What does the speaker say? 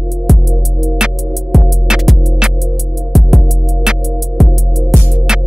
(no speech)